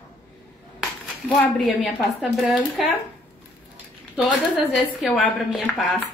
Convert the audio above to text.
Vou abrir a minha pasta branca. Todas as vezes que eu abro a minha pasta,